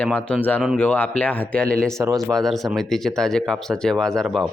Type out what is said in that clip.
माध्यमातून जाणून घेऊ आपल्या हाती आलेले सर्वच बाजार समितीचे ताजे कापसाचे बाजारभाव.